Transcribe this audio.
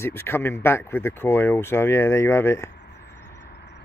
It was coming back with the coil, so yeah, there you have it.